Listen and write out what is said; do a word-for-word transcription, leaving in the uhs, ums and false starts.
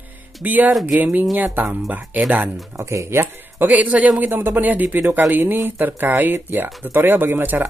Biar gamingnya tambah edan. Oke ya. Oke, itu saja mungkin teman-teman ya di video kali ini terkait ya tutorial bagaimana cara